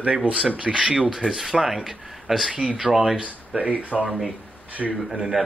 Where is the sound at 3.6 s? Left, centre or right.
Right.